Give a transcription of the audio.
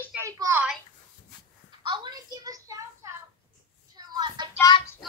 Say bye, I want to give a shout out to my dad's.